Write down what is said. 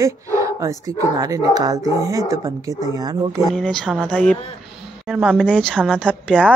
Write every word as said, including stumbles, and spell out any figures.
और इसके किनारे निकाल दिए हैं, तो बनके तैयार हो गया। ने छाना था ये, मामी ने छाना था प्याज।